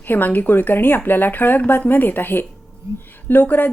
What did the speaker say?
हेमांगी कुलकर्णी आपल्याला ठळक बातम्या देत आहे. लोकराज्य.